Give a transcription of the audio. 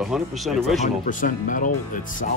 100% original. 100% metal. It's solid.